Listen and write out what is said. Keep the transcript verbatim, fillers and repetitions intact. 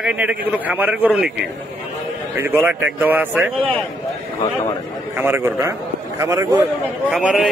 এটা কি কোনো খামারের গরু নাকি? এই যে গলায় ট্যাগ দেওয়া আছে। খামারের গরু না? খামারের গরু, খামারের।